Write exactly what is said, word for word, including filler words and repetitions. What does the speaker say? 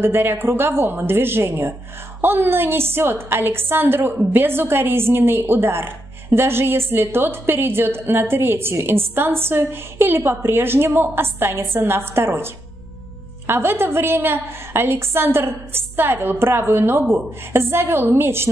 Благодаря круговому движению он нанесет Александру безукоризненный удар, даже если тот перейдет на третью инстанцию или по-прежнему останется на второй. А в это время Александр вставил правую ногу, завел меч.